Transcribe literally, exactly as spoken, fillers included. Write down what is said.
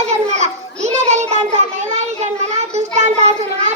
जन्मला, दीनदलितांचा कैवारी जन्मला, दुष्टांचा.